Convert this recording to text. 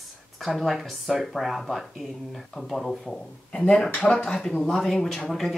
It's kind of like a soap brow, but in a bottle form. And then a product I've been loving, which I want to go get